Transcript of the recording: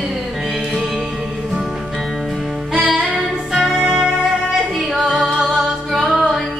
Me and say the oil's growing.